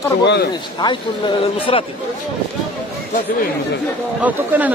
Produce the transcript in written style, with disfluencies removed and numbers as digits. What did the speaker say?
عيطوا المصراتي. أو تو كان.